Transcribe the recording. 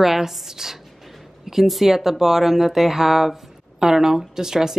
Distressed. You can see at the bottom that they have, I don't know, distressing.